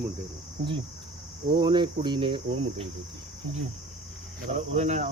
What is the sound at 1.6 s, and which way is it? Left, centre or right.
Speech, centre.